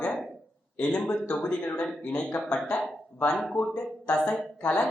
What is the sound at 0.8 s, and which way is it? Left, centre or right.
A man's voice, centre.